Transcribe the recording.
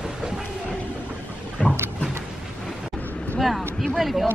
Well, you will if you're.